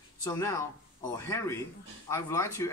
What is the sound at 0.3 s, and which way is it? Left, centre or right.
A man's voice, centre.